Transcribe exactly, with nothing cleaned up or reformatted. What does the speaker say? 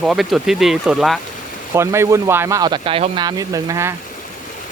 ผมว่าเป็นจุดที่ดีสุดละ คนไม่วุ่นวายมากเอาแต่ไกลห้องน้ำนิดนึงนะฮะ